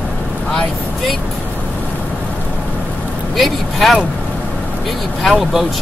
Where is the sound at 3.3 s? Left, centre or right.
Centre.